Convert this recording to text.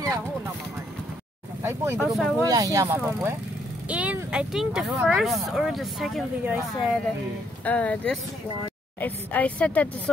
Also, I want to say some. In I think the first or the second video, I said this one. I said that this.